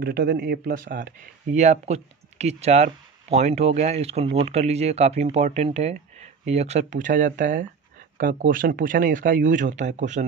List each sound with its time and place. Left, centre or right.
0.0 s speech: right